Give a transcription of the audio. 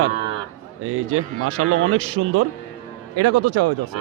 এই যে মাশাআল্লাহ অনেক সুন্দর। এটা কত চাওয়া হইতাছে?